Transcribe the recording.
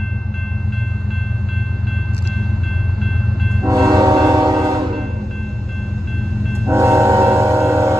(no speech)